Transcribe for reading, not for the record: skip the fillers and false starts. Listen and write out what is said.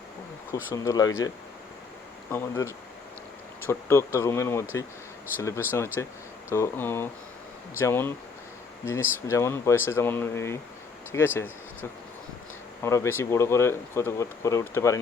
খুব সুন্দর লাগছে। আমাদের ছোট্ট একটা রুমের মধ্যেই সেলিব্রেশন হচ্ছে। তো যেমন জিনিস যেমন পয়সা তেমন ঠিক আছে। তো আমরা বেশি বড় করে করে উঠতে পারিনি।